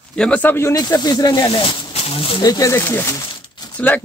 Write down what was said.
ये सब यूनिक से पीस रहने वाले हैं। एक ये देखिए सिलेक्ट।